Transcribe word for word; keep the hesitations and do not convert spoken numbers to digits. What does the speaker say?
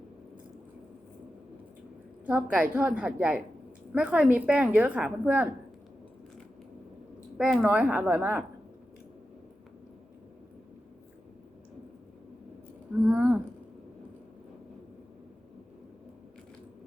ชอบไก่ทอดหัดใหญ่ ไม่ค่อยมีแป้งเยอะค่ะเพื่อนๆ แป้งน้อยค่ะ อร่อยมาก อืม